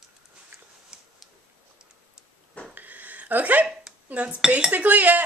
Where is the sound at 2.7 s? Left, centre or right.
Right.